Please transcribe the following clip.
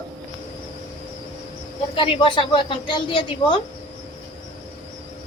তরকারি বসাবো, এখন তেল দিয়ে দিব।